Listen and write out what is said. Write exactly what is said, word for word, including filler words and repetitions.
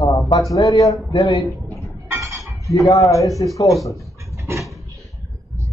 Uh, bachillería debe llegar a estas cosas.